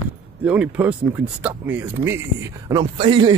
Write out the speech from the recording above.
The only person who can stop me is me, and I'm failing.